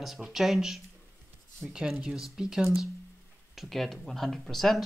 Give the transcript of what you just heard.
This will change. We can use Beacons to get 100%.